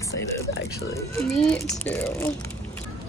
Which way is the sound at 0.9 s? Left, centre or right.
Centre.